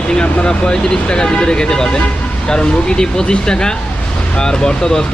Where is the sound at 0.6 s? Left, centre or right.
Left.